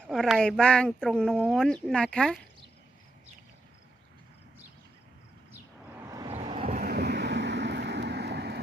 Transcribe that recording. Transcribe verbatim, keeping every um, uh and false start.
อะไรบ้างตรงโน้นนะคะ